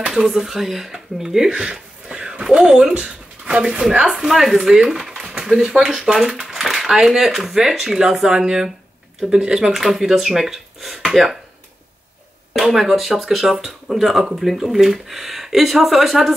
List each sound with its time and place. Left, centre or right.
0.1 s speech: centre
4.0 s speech: centre
12.5 s speech: centre